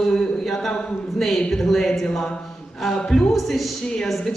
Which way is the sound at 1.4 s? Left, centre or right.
Centre.